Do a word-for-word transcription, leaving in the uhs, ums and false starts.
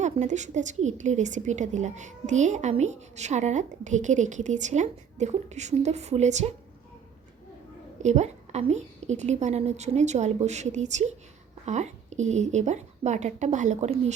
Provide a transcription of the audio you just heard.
আপনাদের শুধু আজকে ইডলি রেসিপিটা দিলাম। দিয়ে আমি সারা রাত ঢেকে রেখে দিয়েছিলাম। দেখুন কি সুন্দর ফুলেছে। এবার আমি ইডলি বানানোর জন্য জল বসিয়ে দিয়েছি, আর এবার বাটারটা ভালো করে মিশিয়ে।